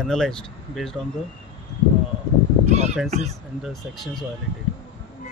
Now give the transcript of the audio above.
Penalized based on the offences and the sections violated.